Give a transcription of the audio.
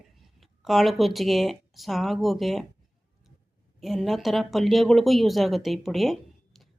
ಕಾಳು ಗೊಜ್ಜಿಗೆ, ಸಾಗುಗೆ, ಎಲ್ಲ ಥರ ಪಲ್ಯಗಳಿಗೂ ಯೂಸ್ ಆಗುತ್ತೆ ಈ ಪುಡಿ.